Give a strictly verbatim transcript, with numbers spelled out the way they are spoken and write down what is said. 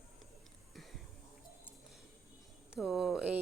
তো এই।